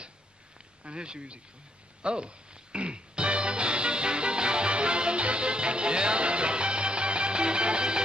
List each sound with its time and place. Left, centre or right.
0.8 s speech: right
2.0 s music: right